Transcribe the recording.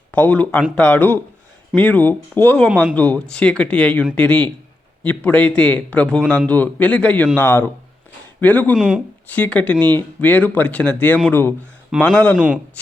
పౌలు అంటాడు, మీరు పూర్వమందు చీకటి అయ్యుంటిరి, ఇప్పుడైతే ప్రభువునందు వెలుగయ్యున్నారు. వెలుగును చీకటిని వేరుపరిచిన దేవుడు మనలను.